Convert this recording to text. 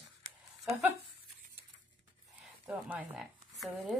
Don't mind that. So it